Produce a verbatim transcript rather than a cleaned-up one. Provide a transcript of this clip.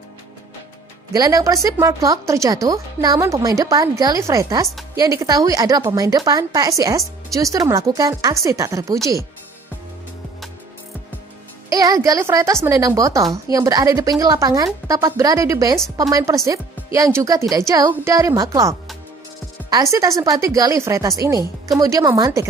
Gelandang Persib Marc Klok terjatuh, namun pemain depan Gali Freitas yang diketahui adalah pemain depan P S I S justru melakukan aksi tak terpuji. Iya, Gali Freitas menendang botol yang berada di pinggir lapangan tepat berada di bench pemain Persib yang juga tidak jauh dari Marc Klok. Aksi tak simpatik Gali Freitas ini kemudian memantik